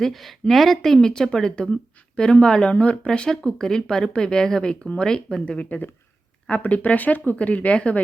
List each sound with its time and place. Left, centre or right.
0.0 s speech: centre
5.6 s speech: left